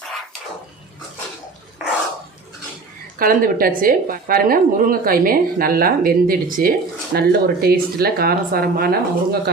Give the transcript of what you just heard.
கலந்து விட்டாச்சு. பாருங்கள், முருங்கைக்காயுமே நல்லா வெந்துடுச்சு. நல்ல ஒரு டேஸ்ட்டில் காரசாரமான முருங்கைக்காய்.